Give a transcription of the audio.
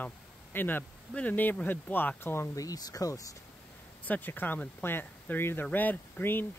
In a neighborhood block along the East Coast. Such a common plant. They're either red, green.